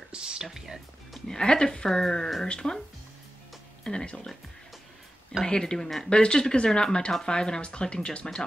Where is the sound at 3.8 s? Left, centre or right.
Left.